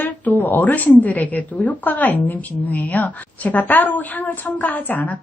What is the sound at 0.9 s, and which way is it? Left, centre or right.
A woman's voice, left.